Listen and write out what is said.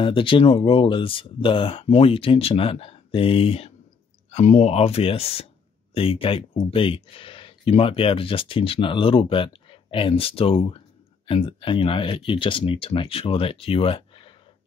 The general rule is the more you tension it, the more obvious the gate will be. You might be able to just tension it a little bit and still, and you know, you just need to make sure that you are